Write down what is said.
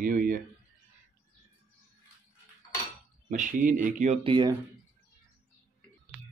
हुई है। मशीन एक ही होती है।